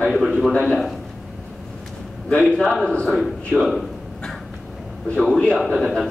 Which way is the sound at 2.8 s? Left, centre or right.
Centre.